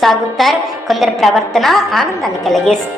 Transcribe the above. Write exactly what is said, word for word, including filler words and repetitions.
సాగుతారు. కొందరి ప్రవర్తన ఆనందాన్ని కలిగిస్తుంది.